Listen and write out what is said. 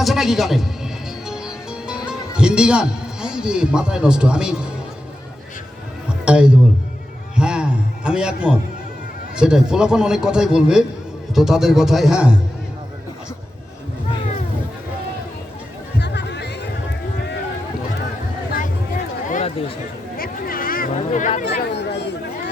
আছে নাকি গানের? হিন্দি গান? এই রে মাথায় নষ্ট। আমি এই যে বল, হ্যাঁ আমি একমত, সেটাই। পোলাপান অনেক কথাই বলবে, তো তাদের কথাই। হ্যাঁ।